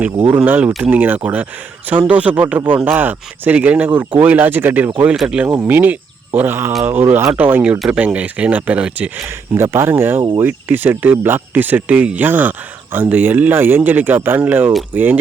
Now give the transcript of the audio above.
எங்களுக்கு ஒரு நாள் விட்டுருந்தீங்கன்னா கூட சந்தோஷப்பட்டிருப்போம்டா. சரி, கரீனாக்கு ஒரு கோயிலாச்சும் கட்டியிருப்போம். கோயில் கட்டலைங்க மினி ஒரு ஆட்டோ வாங்கி விட்டுருப்பேன் கைஸ், கரீனா பேரை வச்சு. இந்த பாருங்கள், white T shirt, black T shirt, ஏன் அந்த எல்லா ஏஞ்சலிக்கா பேனில்.